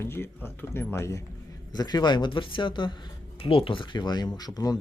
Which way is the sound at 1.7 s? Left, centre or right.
Left.